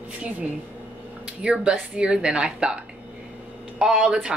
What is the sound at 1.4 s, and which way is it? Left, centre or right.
Speech, right.